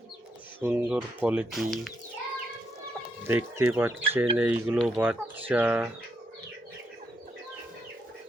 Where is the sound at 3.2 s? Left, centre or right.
Centre.